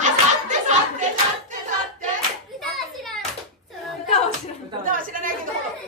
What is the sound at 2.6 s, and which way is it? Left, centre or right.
Hands, centre.